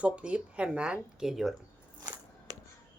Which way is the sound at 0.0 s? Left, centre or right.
Centre.